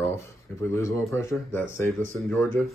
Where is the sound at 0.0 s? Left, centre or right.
Centre.